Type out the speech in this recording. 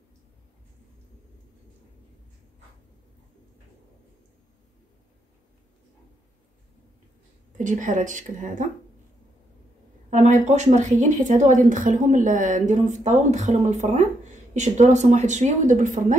كتجي بحال هذا الشكل هذا. راه ما غيبقاوش مرخيين حيت هادو غادي ندخلهم نديرهم في الطاوه وندخلهم للفران يشدوا راسهم واحد شوية ويذوب الفرماج.